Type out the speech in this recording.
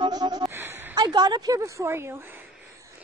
I got up here before you.